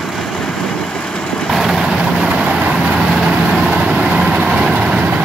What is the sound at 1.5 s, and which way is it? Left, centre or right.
Vehicle, centre.